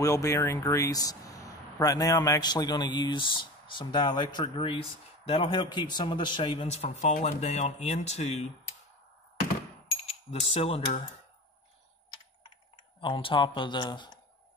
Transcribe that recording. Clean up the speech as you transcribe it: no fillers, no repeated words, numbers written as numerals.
Wheel bearing grease. Right now I'm actually going to use some dielectric grease. That'll help keep some of the shavings from falling down into the cylinder on top of the